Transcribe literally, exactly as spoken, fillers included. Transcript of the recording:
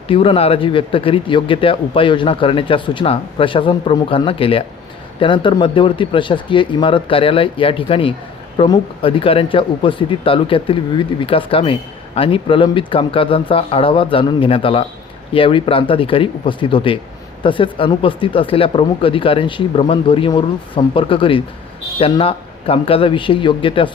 तीव्र नाराजी व्यक्त करीत योग्य त्या उपाययोजना करण्याच्या सूचना प्रशासन प्रमुखांना केल्या. त्यानंतर मध्यवर्ती प्रशासकीय इमारत कार्यालय या ठिकाणी प्रमुख अधिकाऱ्यांच्या उपस्थितीत तालुक्यातील विविध विकास कामे आणि प्रलंबित कामकाजांचा आढावा जाणून घेण्यात आला. यावेळी प्रांताधिकारी उपस्थित होते. तसेच अनुपस्थित असलेल्या प्रमुख अधिकाऱ्यांशी भ्रमणध्वनीवरून संपर्क करीत त्यांना कामकाजाविषयी योग्य त्या.